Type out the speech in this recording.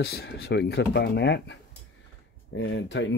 So we can clip on that and tighten.